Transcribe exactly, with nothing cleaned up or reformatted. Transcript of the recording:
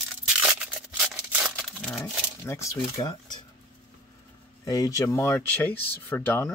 All right, next we've got a Ja'Marr Chase for Donruss.